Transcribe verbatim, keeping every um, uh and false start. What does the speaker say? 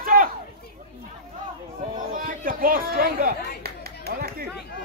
Oh, kick the ball stronger. I like it.